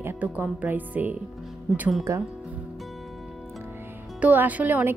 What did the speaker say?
এত কম প্রাইসে ঝুমকা। তো আসলে অনেক।